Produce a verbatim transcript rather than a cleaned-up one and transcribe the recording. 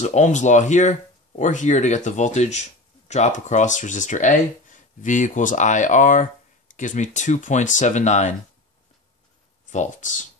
Ohm's law here or here to get the voltage drop across resistor A. V equals I R gives me two point seven nine volts.